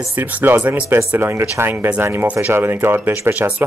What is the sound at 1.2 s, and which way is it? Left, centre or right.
Speech, right.